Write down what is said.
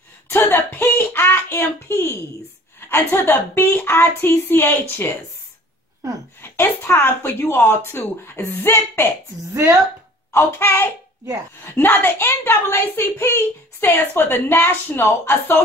To the PIMPs and to the BITCHs, it's time for you all to zip it. Zip. Okay? Yeah. Now, the NAACP stands for the National Association.